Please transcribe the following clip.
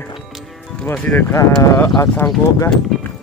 बसिरहेको आज शाम को होगा।